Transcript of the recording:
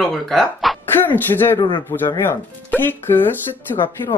볼까요? 큰 주재료를 보자면 케이크 시트가 필요하고.